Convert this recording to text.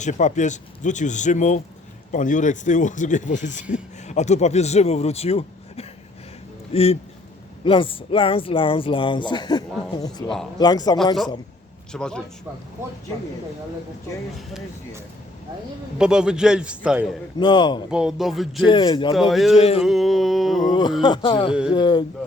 Się papież wrócił z Rzymu, pan Jurek z tyłu, z drugiej pozycji, a tu papież z Rzymu wrócił i lans, lans, lans, lans. Langsam, langsam. Trzeba żyć. Bo nowy dzień wstaje. No, Bo nowy dzień Dzień, a nowy wstaje. dzień. Nowy dzień. Dzień.